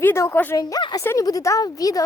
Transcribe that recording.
Відео кожного дня, а сьогодні буде, да, відео.